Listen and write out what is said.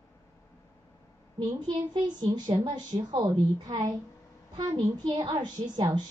明天飞行什么时候离开？他明天20小时。